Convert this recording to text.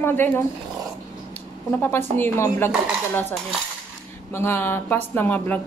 Mga day, no? Kung napapansin niyo yung mga vlog ko kadalasan yun, mga past na mga vlog.